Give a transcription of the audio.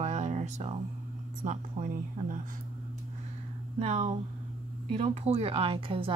Eyeliner, so it's not pointy enough. Now, you don't pull your eye because